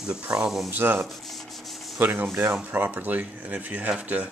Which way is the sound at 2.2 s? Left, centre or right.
Right.